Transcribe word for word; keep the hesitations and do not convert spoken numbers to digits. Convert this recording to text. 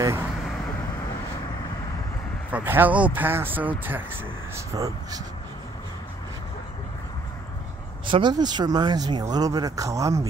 From El Paso, Texas, folks. Some of this reminds me a little bit of Colombia.